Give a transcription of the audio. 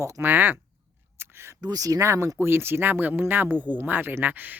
อกมา ดูสีหน้ามึงกูเห็นสีหน้ามึงมึงหน้าโมโหมากเลยนะ